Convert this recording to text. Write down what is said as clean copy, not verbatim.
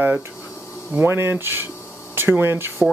1 inch, 2 inch, 4